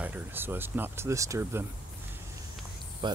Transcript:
So as not to disturb them. But